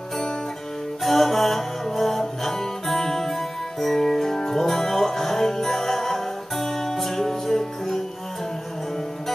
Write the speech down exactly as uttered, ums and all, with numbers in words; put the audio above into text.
構わない、この愛が続くなら。